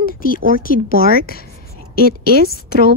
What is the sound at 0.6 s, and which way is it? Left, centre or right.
Speech, left.